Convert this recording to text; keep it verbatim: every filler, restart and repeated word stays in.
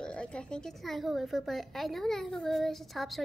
Like, I think it's Niagara River, but I know Niagara River is the top, so.